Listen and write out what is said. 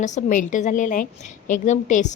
असं मेल्ट झालेलं आहे, एकदम टेस्ट.